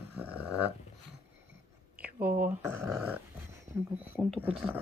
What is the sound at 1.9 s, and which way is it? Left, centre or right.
Dog, centre.